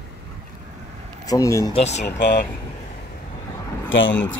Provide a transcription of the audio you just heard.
From the industrial park down into